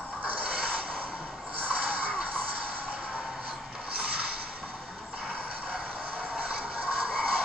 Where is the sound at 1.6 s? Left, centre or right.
Right.